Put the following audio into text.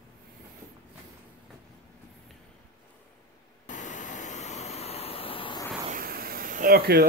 Okay,